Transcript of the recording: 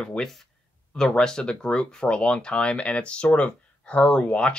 With the rest of the group for a long time, and it's sort of her watching.